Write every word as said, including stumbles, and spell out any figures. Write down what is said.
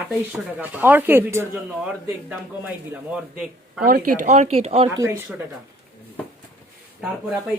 আঠাইশশো টাকা আপা। অর্কিড। ভিডিওর জন্য অর্ধেক দাম কমাই দিলাম, অর্ধেক। Orchid, orchid, orchid. আঠাইশশো টাকা। তারপরে আপা।